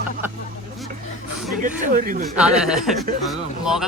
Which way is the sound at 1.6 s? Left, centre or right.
Right.